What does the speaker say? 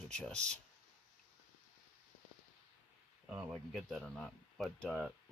Chest. I don't know if I can get that or not, but